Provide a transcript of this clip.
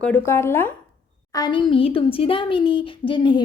कडू कारला. आणि मी तुमची दामिनी, जे नेहमी.